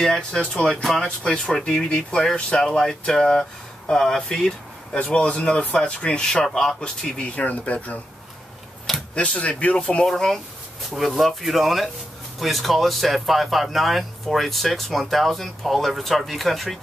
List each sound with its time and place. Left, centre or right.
0.0 s speech: centre
9.1 s speech: left
10.0 s speech: centre